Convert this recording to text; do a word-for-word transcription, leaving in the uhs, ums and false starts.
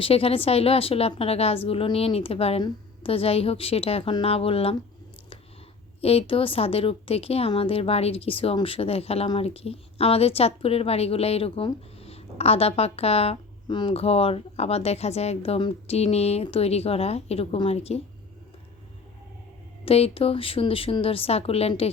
সেখানে চাইলেও আসলে আপনারা গাছগুলো নিয়ে নিতে পারেন। তো যাই হোক, সেটা এখন না বললাম। এই তো ছাদের উপর থেকে আমাদের বাড়ির কিছু অংশ দেখালাম আর কি। আমাদের চাঁদপুরের বাড়িগুলো এরকম আধা পাকা ঘর, আবার দেখা যায় একদম টিনে তৈরি করা এরকম আর কি। তো এই তো সুন্দর সুন্দর সাকুল্যান্ট।